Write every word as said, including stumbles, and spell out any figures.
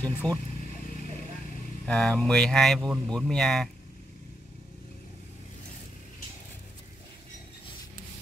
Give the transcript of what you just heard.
Trên phút, à, mười hai vôn bốn mươi A.